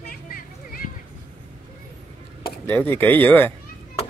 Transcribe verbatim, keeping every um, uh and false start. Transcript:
Đẽo chi kỹ dữ rồi.